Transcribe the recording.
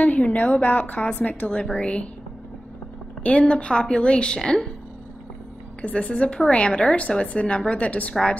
Who know about Cosmec delivery in the population, because this is a parameter, so it's the number that describes